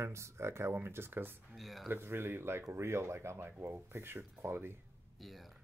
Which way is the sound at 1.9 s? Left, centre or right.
Right.